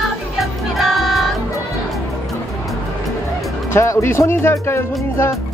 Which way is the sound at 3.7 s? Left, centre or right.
Left.